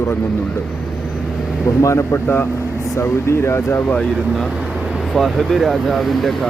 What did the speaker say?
ഉറങ്ങുന്നുണ്ട്. ബഹുമാനപ്പെട്ട സൗദി രാജാവായിരുന്ന ഫഹദ് രാജാവിന്റെ.